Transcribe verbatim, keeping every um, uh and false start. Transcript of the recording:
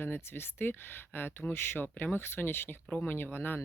Не цвісти, е, тому що прямих сонячних променів вона